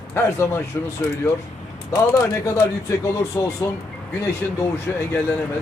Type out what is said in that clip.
Her zaman şunu söylüyor. Dağlar ne kadar yüksek olursa olsun güneşin doğuşu engellenemez.